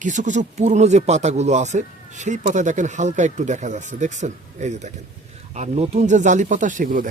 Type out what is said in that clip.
কিছু কিছু পুরনো যে পাতাগুলো আছে সেই পাতা দেখেন হালকা একটু দেখা যাচ্ছে, দেখছেন? এই যে দেখেন। আর নতুন যে জালি পাতা সেগুলো।